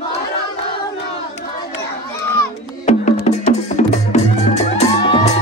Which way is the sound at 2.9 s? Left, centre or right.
Left.